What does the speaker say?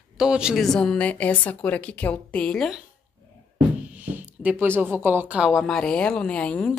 Tô utilizando, né, essa cor aqui, que é o telha. Depois eu vou colocar o amarelo, né, ainda.